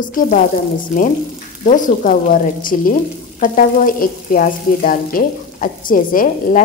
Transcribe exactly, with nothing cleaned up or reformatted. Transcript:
उसके बाद हम इसमें दो सूखा हुआ रेड चिल्ली, कटा हुआ एक प्याज भी डाल के अच्छे से।